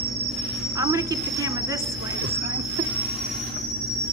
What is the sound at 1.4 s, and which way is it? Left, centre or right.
Speech, centre.